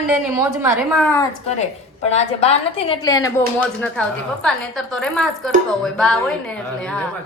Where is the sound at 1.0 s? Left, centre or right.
Centre.